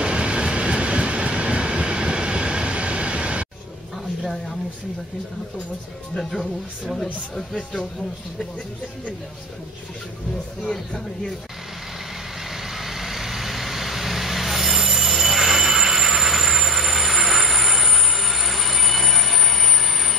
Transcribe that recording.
A Andrea, já musím zatím tátu vozit dolů, svalí se mi dolů. Jirka.